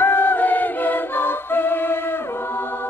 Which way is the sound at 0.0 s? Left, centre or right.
Left.